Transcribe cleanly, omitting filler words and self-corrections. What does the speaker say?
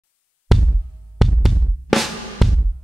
(no speech)